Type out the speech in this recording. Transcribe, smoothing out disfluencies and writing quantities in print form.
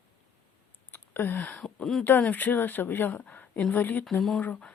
Да, не вчилася, бо я інвалід, не можу.